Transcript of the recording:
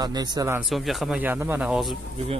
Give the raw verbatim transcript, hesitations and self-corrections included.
Nexia'larni syomka qilmagandim, mana hozir bugun.